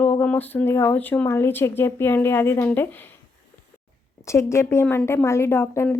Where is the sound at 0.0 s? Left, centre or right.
Left.